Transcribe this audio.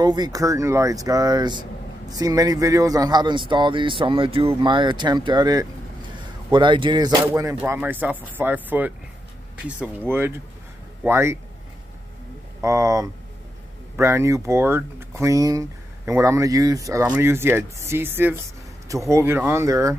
Govee curtain lights, guys. Seen many videos on how to install these, so I'm gonna do my attempt at it. What I did is I went and bought myself a 5-foot piece of wood, white, brand new board, clean. And what I'm gonna use, I'm gonna use the adhesives to hold it on there.